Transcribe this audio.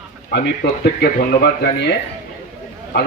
আমি প্রত্যেককে ধন্যবাদ জানিয়ে।